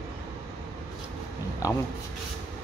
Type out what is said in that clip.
Ống.